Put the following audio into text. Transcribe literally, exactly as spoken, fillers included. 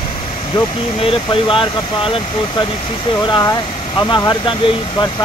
जो कि मेरे परिवार का पालन पोषण इसी से हो रहा है। और मैं हरदम यही बरसात।